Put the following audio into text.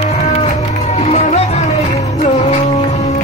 ಮನಗಳೇ ಇಂದು.